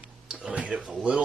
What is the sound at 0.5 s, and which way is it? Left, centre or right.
Speech, right.